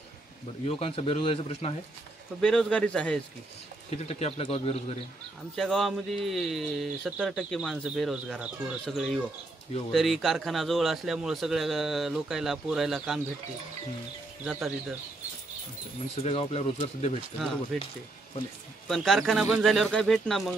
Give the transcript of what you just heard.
बरं, युवकांचा बेरोजगारीचा प्रश्न आहे? बेरोजगारीच आहेच की. किती टक्के आपल्या गावात बेरोजगारी आहे? आमच्या गावामध्ये 70% माणसं बेरोजगार आहेत, पोरं सगळे युवक. युवक. तरी कारखाना जवळ असल्यामुळं सगळ्या लोकायला पोरायला काम भेटते, जातात इथं. अच्छा, म्हणजे सध्या गाव आपल्याला रोजगार सध्या भेटतो? बरोबर. भेटते. पण कारखाना बंद झाल्यावर काय भेटणार मग?